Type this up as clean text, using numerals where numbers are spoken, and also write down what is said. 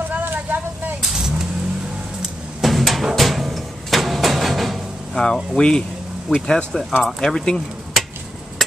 We test everything.